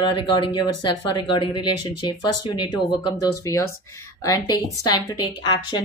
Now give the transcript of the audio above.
regarding yourself or regarding relationship. First, you need to overcome those fears and it's time to take action.